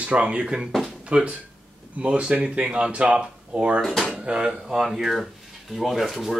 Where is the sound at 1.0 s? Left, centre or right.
Right.